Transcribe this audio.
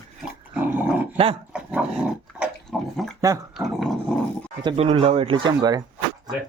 ના ના, એ તો પેલું લવ એટલે કેમ કરે? લે.